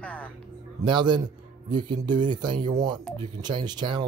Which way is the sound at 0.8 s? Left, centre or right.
Centre.